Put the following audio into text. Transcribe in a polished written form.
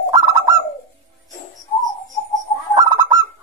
(no speech)